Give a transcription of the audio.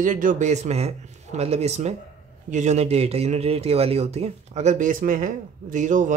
Digit जो base में है, मतलब इसमें ये यूनिट डिजिट है, यूनिट डिजिट ये वाली होती है, अगर बेस में है 0 1।